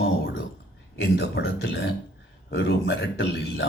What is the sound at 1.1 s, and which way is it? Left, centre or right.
Speech, left.